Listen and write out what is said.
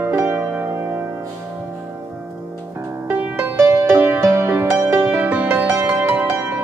(no speech)